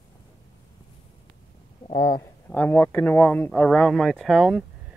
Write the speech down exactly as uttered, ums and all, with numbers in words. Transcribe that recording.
Uh, I'm walking around, around my town.